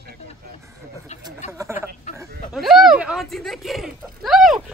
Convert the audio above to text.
No! Let's go get Auntie Nikki! No!